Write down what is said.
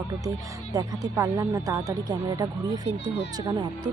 অটোতে দেখাতে পারলাম না, তাড়াতাড়ি ক্যামেরাটা ঘুরিয়ে ফেলতে হচ্ছে, কারণ এত।